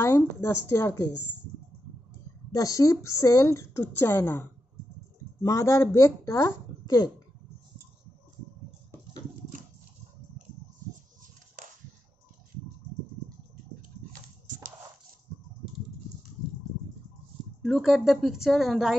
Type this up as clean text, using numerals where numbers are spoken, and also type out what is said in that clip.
Climbed the staircase. The ship sailed to China. Mother baked a cake. Look at the picture and write.